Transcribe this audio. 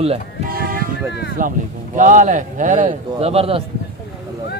जी भाईजान। अस्सलाम वालेकुम, क्या हाल है? खैर है, ज़बरदस्त।